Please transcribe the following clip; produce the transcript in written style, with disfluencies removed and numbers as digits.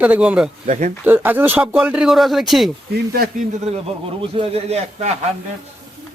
দেখবো আমরা। দেখেন। তো আজকে তো সব কোয়ালিটির গরু আছে দেখছি। তিনটা গরু বলছি, এই যে একটা 100।